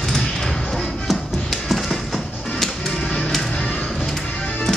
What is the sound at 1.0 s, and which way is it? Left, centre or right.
Music, centre.